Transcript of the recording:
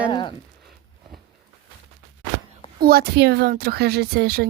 Ułatwimy wam trochę życie, że